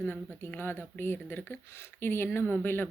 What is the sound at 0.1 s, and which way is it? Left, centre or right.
Speech, left.